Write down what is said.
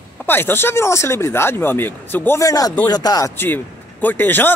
Rapaz, então você já virou uma celebridade, meu amigo. Se o governador já tá te cortejando.